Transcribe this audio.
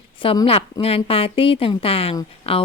สำหรับงานปาร์ตี้ต่างๆ เอา